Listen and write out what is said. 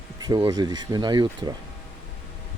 Przełożyliśmy na jutro.